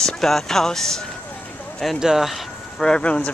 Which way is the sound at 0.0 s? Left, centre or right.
Centre.